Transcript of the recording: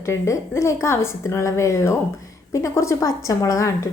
ഇതിലേക്ക് ആവശ്യത്തിനുള്ള വെള്ളവും പിന്നെ കുറച്ച് പച്ചമുളകാണ്.